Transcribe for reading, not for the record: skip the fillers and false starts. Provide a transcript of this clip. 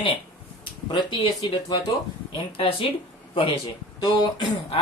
એને પ્રતિ એસિડ અથવા તો એન્ટાસિડ કહે છે. તો.